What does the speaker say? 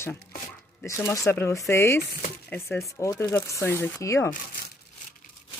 Deixa eu mostrar pra vocês essas outras opções aqui, ó.